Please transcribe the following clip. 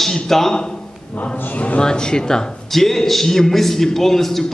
Чита. Мачита. Те, чьи мысли полностью